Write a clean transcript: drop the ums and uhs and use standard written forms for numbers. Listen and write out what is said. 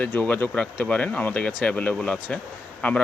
যোগাযোগ রাখতে পারেন, আমাদের কাছে অ্যাভেলেবল আছে। আমরা।